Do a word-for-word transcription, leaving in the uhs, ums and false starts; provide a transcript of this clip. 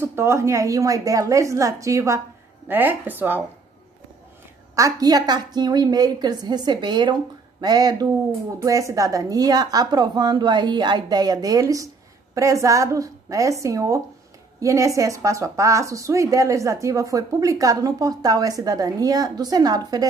Torne aí uma ideia legislativa, né, pessoal? Aqui a cartinha, o e-mail que eles receberam, né, do, do E-Cidadania, aprovando aí a ideia deles. Prezado, né, senhor I N S S Passo a Passo, sua ideia legislativa foi publicada no portal E-Cidadania do Senado Federal.